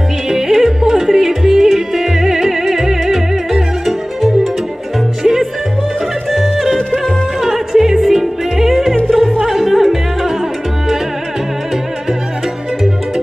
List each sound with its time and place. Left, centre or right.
0.3 s music: centre
5.2 s music: centre
7.7 s yodeling: centre
9.1 s music: centre